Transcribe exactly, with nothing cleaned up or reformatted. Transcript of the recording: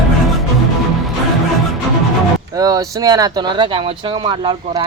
ఏ, వస్తుంది కానీ నాతో నర్రా, ఆమె వచ్చినాక మాట్లాడుకోరా.